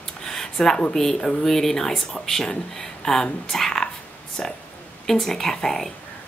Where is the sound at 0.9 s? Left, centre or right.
Centre.